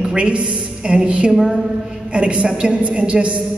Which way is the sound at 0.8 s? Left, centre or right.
Centre.